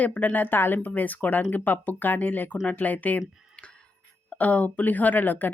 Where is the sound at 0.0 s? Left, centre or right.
Left.